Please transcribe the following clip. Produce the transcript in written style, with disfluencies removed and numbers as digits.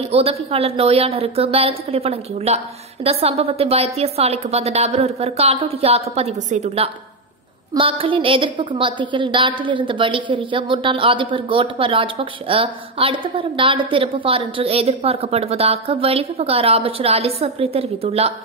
உதவியாளர் நோயாளருக்கு மருந்துகளை வழங்கியுள்ளார். இந்த சம்பவத்தை வைத்தியசாலைக்கு வந்த நபர் ஒருவர் காணொலியாக பதிவு செய்துள்ளார். மக்களின் எதிர்ப்புக்கு மத்தியில் நாட்டிலிருந்து வெளியேறிய முன்னாள் அதிபர் கோட்டபய ராஜபக்ஷ அடுத்த வாரம் நாடு திரும்புவார் என்று எதிர்பார்க்கப்படுவதாக வெளிவிவகார அமைச்சர் அலி சப்ரி தெரிவித்துள்ளார்.